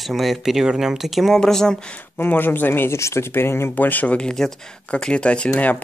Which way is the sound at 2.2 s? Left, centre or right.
Left.